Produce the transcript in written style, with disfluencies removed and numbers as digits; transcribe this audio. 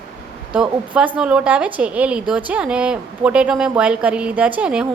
તો ઉપવાસનો લોટ આવે છે એ લીધો છે અને પોટેટો મેં બોઇલ કરી લીધા છે અને હું.